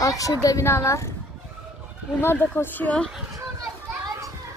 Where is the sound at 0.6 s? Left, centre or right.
Left.